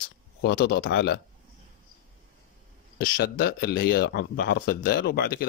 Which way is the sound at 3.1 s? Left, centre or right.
Left.